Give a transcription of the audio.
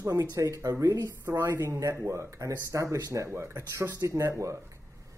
When we take a really thriving network, an established network, a trusted network,